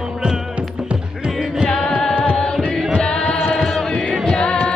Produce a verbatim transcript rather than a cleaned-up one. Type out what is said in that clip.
Lumière, lumière, lumière.